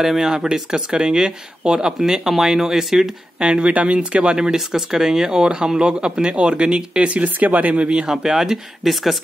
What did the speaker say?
बारे में यहाँ पे डिस्कस करेंगे और अपने amino acid and vitamins के बारे में डिस्कस करेंगे और हम लोग अपने ऑर्गेनिक एसिड्स के बारे में भी यहाँ पे आज डिस्कस।